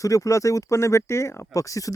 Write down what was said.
सूर्यफुलाचंही उत्पन्न भेटते, पक्षीसुद्धा.